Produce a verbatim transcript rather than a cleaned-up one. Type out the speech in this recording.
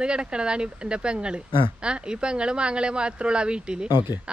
കിടക്കണതാണ് എന്റെ പെങ്ങള്. ആ ഈ പെങ്ങള് മാങ്ങളെ മാത്രമുള്ള ആ വീട്ടില്. ഓക്കെ.